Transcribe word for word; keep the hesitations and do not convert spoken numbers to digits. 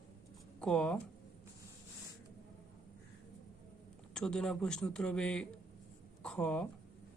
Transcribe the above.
ক। চোদ্দ নম্বর প্রশ্ন উত্তর হবে খ।